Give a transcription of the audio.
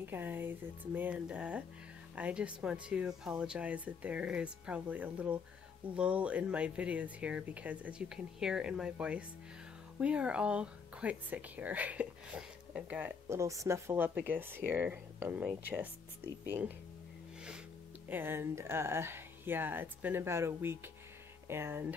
Hey guys, it's Amanda. I just want to apologize that there is probably a little lull in my videos here because, as you can hear in my voice, we are all quite sick here. I've got little Snuffleupagus here on my chest sleeping. And yeah, it's been about a week and